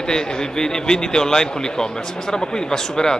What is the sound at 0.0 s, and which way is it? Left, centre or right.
Speech, centre.